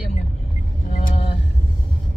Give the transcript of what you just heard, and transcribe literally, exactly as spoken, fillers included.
Мы.